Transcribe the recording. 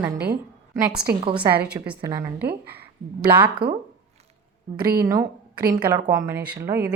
అండి. నెక్స్ట్ ఇంకొక శారీ చూపిస్తున్నానండి. Black, green, cream colour కాంబినేషన్లో ఇది.